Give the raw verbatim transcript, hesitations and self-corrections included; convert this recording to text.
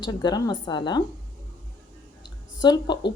ಗರಂ ಮಸಾಲ, ಸ್ವಲ್ಪ.